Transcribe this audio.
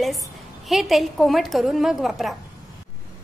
हे तेल कोमट करून मग वापरा.